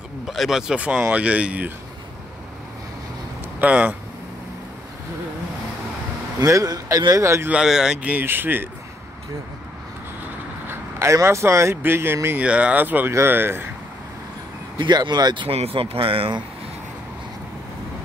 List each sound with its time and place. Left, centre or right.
0.3 s speech: centre
3.6 s speech: centre
6.4 s speech: right
7.6 s speech: centre
8.2 s speech: right
10.7 s vehicle: right
11.2 s speech: right
12.4 s speech: centre
14.8 s speech: right
16.0 s speech: right